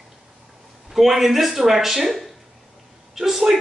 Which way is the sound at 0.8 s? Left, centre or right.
Centre.